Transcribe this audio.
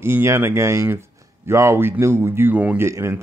Indiana games, you always knew you were going to get